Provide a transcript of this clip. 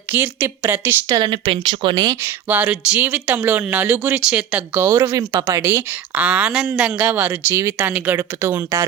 కీర్తి ప్రతిష్టలను పెంచుకొని వారు జీవితంలో నలుగురి చేత గౌరవింపబడి ఆనందంగా వారు జీవితాన్ని గడుపుతూ ఉంటారు.